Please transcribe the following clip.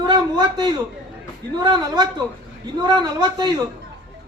235, 240, 245.